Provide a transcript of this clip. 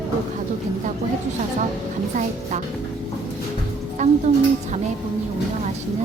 가도 된다고 해주셔서 감사했다. 쌍둥이 자매분이 운영하시는.